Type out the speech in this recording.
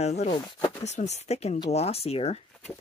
This one's thick and glossier.